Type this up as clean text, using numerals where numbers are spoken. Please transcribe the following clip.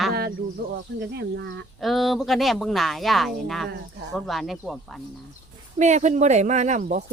ว่าดูดบ่ออกเพิ่นก็แนมหน้า เออมันก็แนมเบิ่งหน้ายายนะ ค่ะ คนว่าในความฝันนะ แม่เพิ่นบ่ได้มานำบ่?